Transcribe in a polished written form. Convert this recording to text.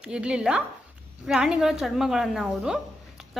ಇರಲಿಲ್ಲ. ಪ್ರಾಣಿಗಳ ಚರ್ಮಗಳನ್ನು ಅವರು.